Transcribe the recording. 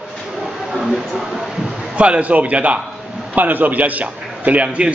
快的时候比较大，慢的时候比较小，这两件。